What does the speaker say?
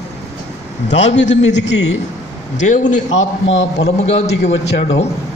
దావీదు మీదికి దేవుని ఆత్మ బలముగా దిగి వచ్చాడో.